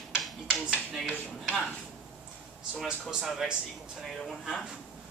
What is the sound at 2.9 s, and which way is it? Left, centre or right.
Speech, centre.